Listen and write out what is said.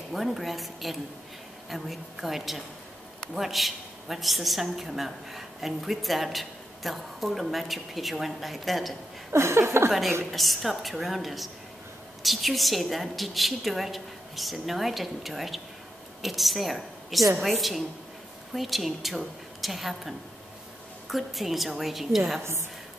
One breath in, and we're going to watch the sun come out. And with that, the whole of Machu Picchu went like that. And everybody stopped around us. Did you see that? Did she do it? I said, no, I didn't do it. It's there. It's waiting to happen. Good things are waiting to happen.